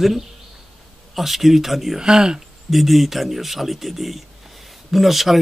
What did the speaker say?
Askeri tanıyor. Ha. Dedeyi tanıyor, Salih dedeyi. Buna sarı.